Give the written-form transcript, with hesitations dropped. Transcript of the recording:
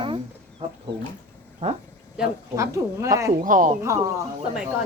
พับถุง ฮะ จะ พับถุงอะไร พับถุงห่อ ห่อ สมัยก่อน